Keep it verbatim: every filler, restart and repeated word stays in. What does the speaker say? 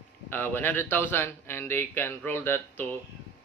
uh, one hundred thousand, and they can roll that to.